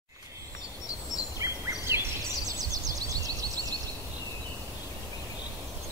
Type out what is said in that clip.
(no speech)